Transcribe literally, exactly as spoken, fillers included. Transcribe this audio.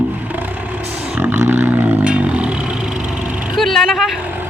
ขึ้นแล้วนะคะ